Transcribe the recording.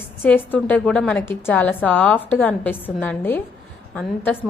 చేస్తుంటే కూడా మనకి చాలా సాఫ్ట్గా అనిపిస్తుందండి. అంత.